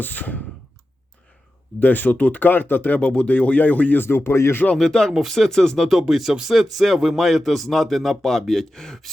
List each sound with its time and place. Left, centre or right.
0.0 s speech: left
1.8 s speech: left
3.0 s speech: left
3.9 s speech: left
4.8 s speech: centre
5.1 s a man's voice: centre
6.0 s a man's voice: centre